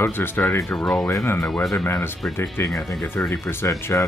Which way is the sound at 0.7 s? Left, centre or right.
Centre.